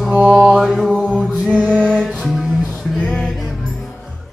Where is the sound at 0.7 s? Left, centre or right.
Centre.